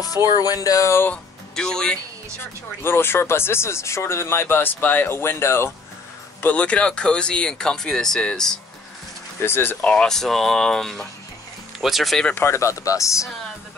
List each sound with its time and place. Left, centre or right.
0.0 s speech: left
1.1 s speech: centre
2.4 s speech: left
6.4 s speech: centre
9.4 s speech: left
9.8 s speech: centre
12.4 s speech: left